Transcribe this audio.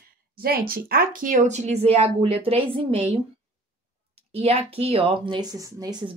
Gente, aqui eu utilizei a agulha 3,5. E aqui, ó, nesses